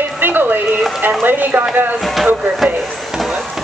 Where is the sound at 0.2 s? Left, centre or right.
Right.